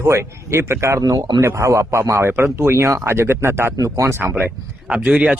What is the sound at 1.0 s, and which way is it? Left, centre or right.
Speech, right.